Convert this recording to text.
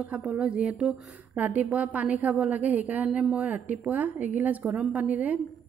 খাবলৈ। যিহেতু ৰাতিপুৱা পানী খাব লাগে, সেইকাৰণে মই ৰাতিপুৱা এগিলাচ গৰম পানীৰে।